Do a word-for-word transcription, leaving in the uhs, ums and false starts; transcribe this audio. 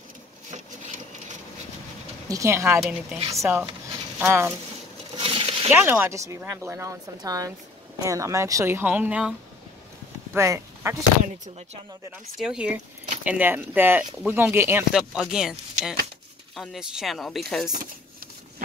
You can't hide anything. So, um, y'all know I just be rambling on sometimes, and I'm actually home now. But I just wanted to let y'all know that I'm still here, and that, that we're gonna get amped up again and on this channel, because